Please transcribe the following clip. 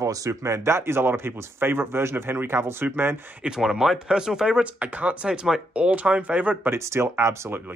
As Superman. That is a lot of people's favorite version of Henry Cavill Superman. It's one of my personal favorites. I can't say it's my all-time favorite, but it's still absolutely